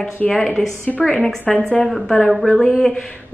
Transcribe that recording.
IKEA. It is super inexpensive, but a really